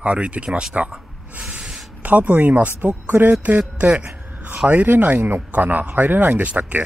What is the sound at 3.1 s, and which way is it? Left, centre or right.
Speech, right.